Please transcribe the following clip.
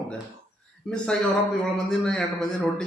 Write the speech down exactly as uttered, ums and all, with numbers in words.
Miss ಆಗ್ಯಾವ್ರಪ್ಪ ಏಳು ಮಂದಿನ ಎಂಟು ಮಂದಿನ ಹೊಟ್ಟಿ.